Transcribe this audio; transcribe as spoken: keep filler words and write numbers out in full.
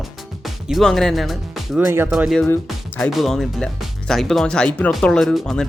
ഇതും അങ്ങനെ തന്നെയാണ്. ഇതും എനിക്ക് അത്ര വലിയൊരു ഹൈപ്പ് തോന്നിയിട്ടില്ല. ഹൈപ്പ് തോന്നിച്ച ഹൈപ്പിനൊത്തുള്ളൊരു വന്നിട്ടില്ല.